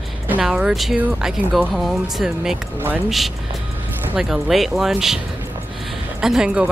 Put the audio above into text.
An hour or two, I can go home to make lunch, like a late lunch, and then go